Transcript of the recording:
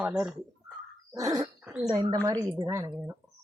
வளருது. இந்த மாதிரி இதுதான் எனக்கு வேணும்.